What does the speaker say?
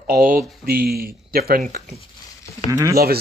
All the different Love is.